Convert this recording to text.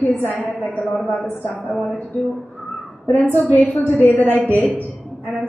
Because I had like a lot of other stuff I wanted to do. But I'm so grateful today that I did. And I'm